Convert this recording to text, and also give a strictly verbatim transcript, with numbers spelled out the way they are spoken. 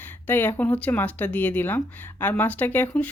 তাই এখন হচ্ছে মাছটা দিয়ে দিলাম। আর মাছটাকে এখন।